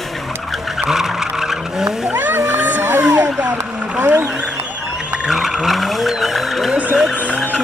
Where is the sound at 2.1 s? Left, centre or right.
Right.